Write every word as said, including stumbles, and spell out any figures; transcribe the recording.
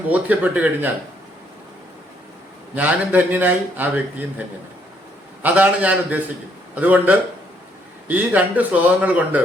ബോധ്യപ്പെട്ട് കഴിഞ്ഞാൽ ഞാനും ധന്യനായി, ആ വ്യക്തിയും ധന്യനായി. അതാണ് ഞാൻ ഉദ്ദേശിക്കുന്നത്. അതുകൊണ്ട് ഈ രണ്ട് ശ്ലോകങ്ങൾ കൊണ്ട്.